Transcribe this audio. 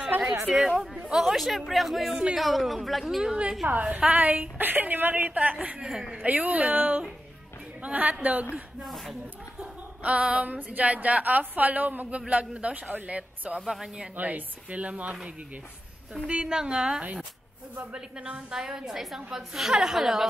Exit. Oo, syempre ako yung naghawak ng vlog niyo. Hi! Hindi makita. Ayun. Hello! Mga hotdog. Si Jaja, follow, magba-vlog na daw siya ulit. So, abangan niyo yan, guys. Oy, kailan mo kami i-guest? Hindi na nga. Ay, Magbabalik na naman tayo sa isang pagsubok. Hello, hello.